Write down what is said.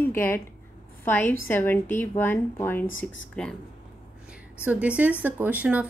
Get 571.6 gram. So this is the question of